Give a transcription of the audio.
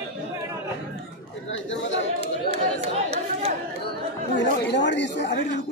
ఇలా తీస్తే అటు.